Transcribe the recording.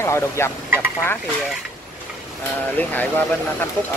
Loại đột dập, dập khóa thì liên hệ qua bên Thanh Phúc ở.